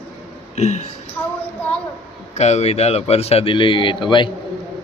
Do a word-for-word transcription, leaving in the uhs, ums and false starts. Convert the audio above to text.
ખાવું હોય તો હાલો. ખાવું હોય તો હાલો, પ્રસાદી લેવી હોય તો ભાઈ.